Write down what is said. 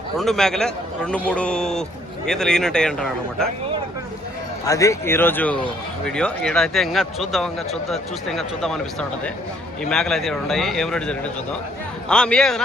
రెండు మేకలే 2-3 ఈతలు ఈనట్టు అంటున్నాడు అనమాట. అది ఈరోజు వీడియో. ఈడైతే ఇంకా చూద్దాం, ఇంకా చూద్దాం, చూస్తే ఇంకా చూద్దాం అనిపిస్తూ ఉంటుంది. ఈ మేకలు అయితే ఈడ ఉన్నాయి. ఏం రేటు జరిగిందో చూద్దాం. మీ కదా.